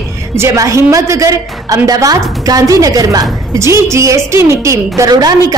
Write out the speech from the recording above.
જેમાં હિંમતનગર, અમદાવાદ, ગાંધીનગરમાં જીજીએસટીની ટીમ દરોડાની.